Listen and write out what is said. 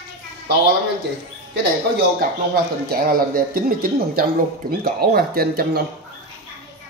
To lắm anh chị. Cái này có vô cặp luôn ha, tình trạng là làm đẹp 99% luôn, chuẩn cổ ha, trên 100 năm.